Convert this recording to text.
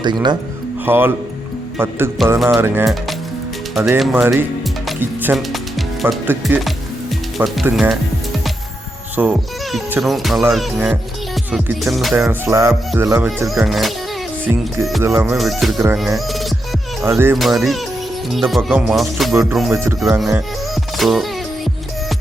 பார்த்தீங்கன்னா ஹால் 10க்கு 16ங்க. அதே மாதிரி கிச்சன் 10க்கு 10ங்க. ஸோ கிச்சனும் நல்லா இருக்குங்க. ஸோ கிச்சனுக்கு தேவையான ஸ்லாப் இதெல்லாம் வச்சுருக்காங்க. சிங்க்கு இதெல்லாமே வச்சுருக்குறாங்க. அதே மாதிரி இந்த பக்கம் மாஸ்டர் பெட்ரூம் வச்சுருக்குறாங்க. ஸோ.